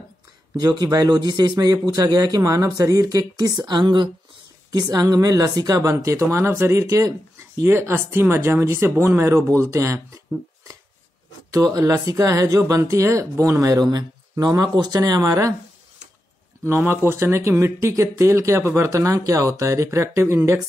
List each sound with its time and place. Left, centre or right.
0.6 s a man's voice: right
3.6 s speech: right
4.7 s speech: right
6.9 s speech: right
7.6 s speech: right
11.5 s speech: right
16.6 s speech: right